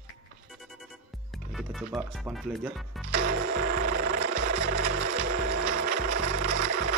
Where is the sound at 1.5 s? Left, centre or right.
Centre.